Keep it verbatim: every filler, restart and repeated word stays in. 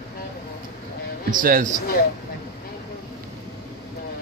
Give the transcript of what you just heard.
It says,